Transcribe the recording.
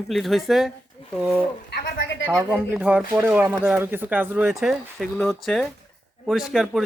Complete হয়েছে। তো খাওয়া কমপ্লিট হওয়ার পরেও আমাদের আরও কিছু কাজ রয়েছে, সেগুলো হচ্ছে পরিষ্কার।